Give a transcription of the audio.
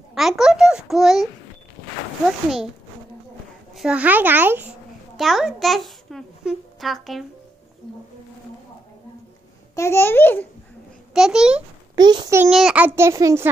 I go to school with me. So hi guys, that was just talking. Today be singing a different song.